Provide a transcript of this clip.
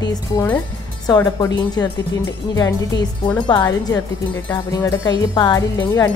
Teaspoon സോഡപ്പൊടിയും ചേർത്തിട്ടുണ്ട്. ഇനി 2 teaspoon പാലും ചേർത്തിട്ടുണ്ട് കേട്ടോ. അപ്പോൾ നിങ്ങളുടെ കയ്യിൽ പാലില്ലെങ്കിൽ 2